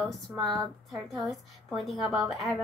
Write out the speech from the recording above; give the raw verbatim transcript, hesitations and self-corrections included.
Smiled Tortoise, pointing above.